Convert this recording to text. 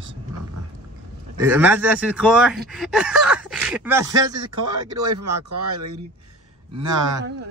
Imagine that's his car. Imagine that's his car. Get away from my car, lady. Nah.